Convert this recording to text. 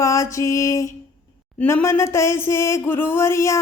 नमन तैसे गुरुवर्या.